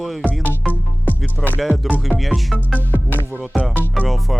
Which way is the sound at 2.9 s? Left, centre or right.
Left.